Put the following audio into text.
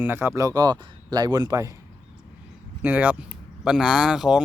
นะครับ แล้วก็ไหลวนไป นี่นะครับ ปัญหาของ